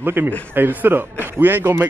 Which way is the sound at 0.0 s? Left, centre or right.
Right.